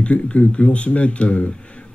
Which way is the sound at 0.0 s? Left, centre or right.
Left.